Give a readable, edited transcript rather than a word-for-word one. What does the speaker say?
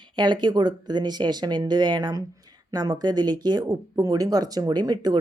ഇളക്കി കൊടുത്തതിന് ശേഷം എന്ത് വേണം, നമുക്ക് ഇതിലേക്ക് ഉപ്പും കൂടിയും കുറച്ചും കൂടിയും ഇട്ട്.